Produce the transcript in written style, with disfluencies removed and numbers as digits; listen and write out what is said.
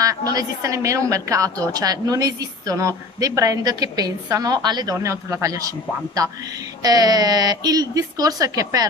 Non esiste nemmeno un mercato, cioè non esistono dei brand che pensano alle donne oltre la taglia 50. Il discorso è che per